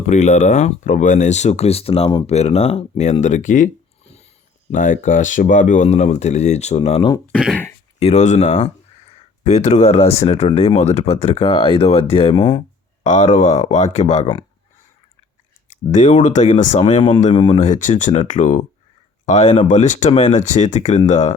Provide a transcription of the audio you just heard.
ప్రియులారా, ప్రభు అయిన యేసుక్రీస్తు నామం పేరున మీ అందరికీ నా యొక్క శుభాభివందనములు తెలియజేస్తున్నాను. ఈ రోజున పేతురు గారు రాసినటువంటి మొదటి పత్రిక 5వ అధ్యాయము 6వ వాక్య భాగం. దేవుడు తగిన సమయమందు మిమ్మల్ని హెచ్చించినట్లు ఆయన బలిష్టమైన చేతి క్రింద.